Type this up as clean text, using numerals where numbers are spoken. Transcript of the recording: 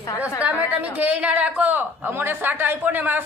રસ્તા મેં તમે ઘેઈ ના રાખો, અમોને સાટ આપ્યો ને મારા.